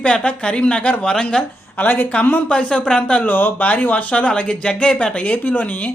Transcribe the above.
కరీంనగర్, వరంగల్, అలాగే ఖమ్మం పరిసర ప్రాంతాల్లో భారీ వర్షాలు, అలాగే జగ్గయ్యపేట ఏపీలోని